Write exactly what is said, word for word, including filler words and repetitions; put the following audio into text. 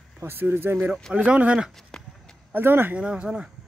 First सुरु चाहिँ मेरो अलि जाउँ न छैन, अलि जाउँ न, यहाँ आउँछ न।